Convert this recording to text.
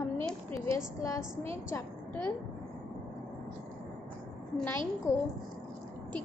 हमने previous class में chapter 9 को, ठीक।